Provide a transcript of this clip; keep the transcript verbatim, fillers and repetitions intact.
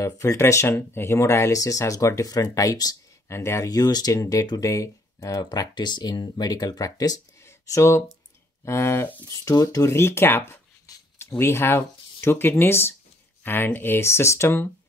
Filtration, hemodialysis has got different types and they are used in day-to-day uh, practice, in medical practice. So uh, to, to recap, we have two kidneys and a system.